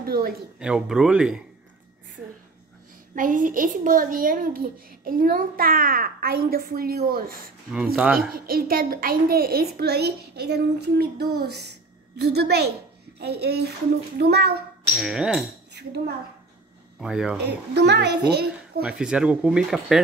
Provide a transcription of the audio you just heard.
Broly. É o Broly? Sim. Mas esse Broly, amiguinho, ele não tá ainda furioso. Não tá? Ele tá ainda, esse Broly, ele tá no time do bem. Ele ficou do mal. É? Ele ficou do mal. Olha, ó. Do mal, ele... Mas fizeram o Goku meio com a perna.